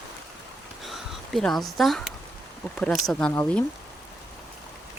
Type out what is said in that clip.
Biraz da bu pırasadan alayım.